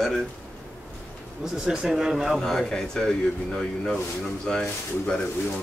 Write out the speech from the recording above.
Letter? What's the 16th letter in the alphabet? Nah, I can't tell you. If you know, you know. You know what I'm saying? We gonna.